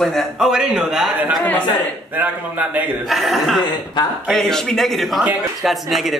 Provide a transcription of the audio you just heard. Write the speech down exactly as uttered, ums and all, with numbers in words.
Explain that. Oh, I didn't know that. Then how come I'm not, then how come I'm not negative? Huh? Oh, yeah, you should be negative, huh? Can't go. Scott's negative.